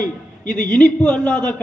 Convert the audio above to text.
இது இனிப்பு அல்லாத.